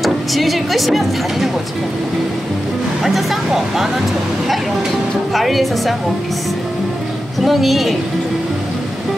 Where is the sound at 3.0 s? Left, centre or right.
Centre.